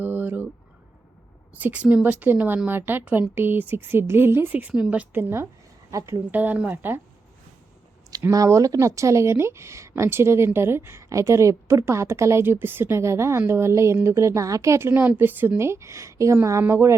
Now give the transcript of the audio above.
4, 6 members తిన్నాం అనమాట. 26 ఇడ్లీని 6 members తిన్నాం. అట్లుంటుంది అనమాట. మా వాళ్ళకి నచ్చాలి కానీ మంచిగా తింటారు. అయితే ఎప్పుడు పాత కళాయి చూపిస్తున్నా కదా, అందువల్ల ఎందుకులే నాకే అట్లనే అనిపిస్తుంది. ఇక మా అమ్మ కూడా.